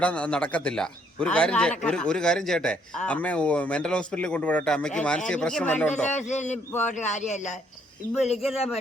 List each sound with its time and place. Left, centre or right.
0.0 s a man's voice: centre
6.1 s speech: left
8.3 s a man's voice: centre
8.5 s speech: left